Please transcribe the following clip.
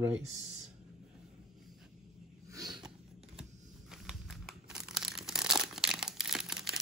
Rice.